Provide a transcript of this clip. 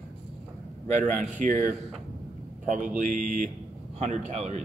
Right around here, probably 100 calories.